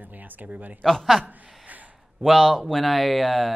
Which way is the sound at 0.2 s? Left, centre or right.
Right.